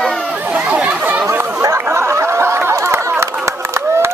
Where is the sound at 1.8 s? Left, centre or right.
Right.